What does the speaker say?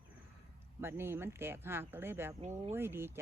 บัดนี้มันแตกฮากก็เลยแบบโอ้ยดีใจ